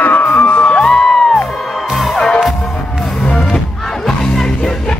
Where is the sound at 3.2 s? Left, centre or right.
Centre.